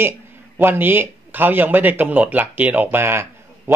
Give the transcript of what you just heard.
วันนี้เขายังไม่ได้กำหนดหลักเกณฑ์ออกมา